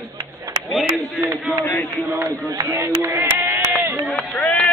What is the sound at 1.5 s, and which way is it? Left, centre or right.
Speech, left.